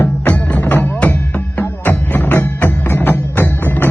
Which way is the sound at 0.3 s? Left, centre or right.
Left.